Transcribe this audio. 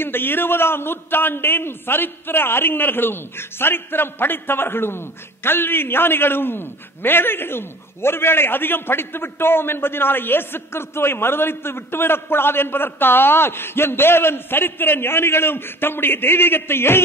இந்த 20ஆம் நூற்றாண்டின் சரித்திர அறிஞர்களும் சரித்திரம் படித்தவர்களும் கல்வி ஞானிகளும் மேதைகளும் ஒருவேளை அதிகம் படித்து விட்டோம் என்பதனால இயேசு கிறிஸ்துவை மறுதலித்து விட்டுவிடக்கூடாது என்பதற்காக என் தேவன் சரித்திர ஞானிகளும் தம்முடைய தெய்வீகத்தை எழுதி